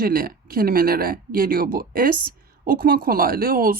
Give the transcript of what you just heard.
Kelimelere geliyor bu S. Okuma kolaylığı olsun.